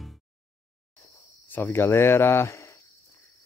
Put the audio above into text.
Salve, galera!